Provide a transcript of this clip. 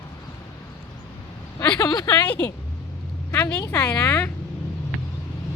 มาทำไม ห้ามวิ่งใส่นะ